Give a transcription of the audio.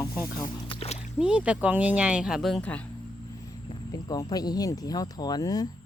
ของเขา มีแต่กองใหญ่ๆค่ะ เบิ้งค่ะ เป็นกองพระอีหินที่เฮาถอน